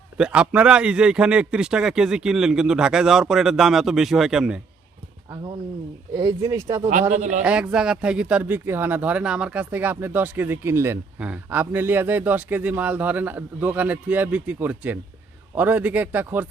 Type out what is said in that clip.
তো আপনারা এই যে এখানে 31 টাকা কেজি কিনলেন, কিন্তু ঢাকায় যাওয়ার পরে এটার দাম এত বেশি হয় কেমনে? এখন এই জিনিসটা তো ধরেন এক জায়গা থেকে তার বিক্রি হয় না। ধরেন আমার কাছ থেকে আপনি 10 কেজি কিনলেন, আপনি লিয়ে যায় 10 কেজি মাল ধরেন দোকানে থুয়ে বিক্রি করছেন, ওর এদিকে একটা খরচা।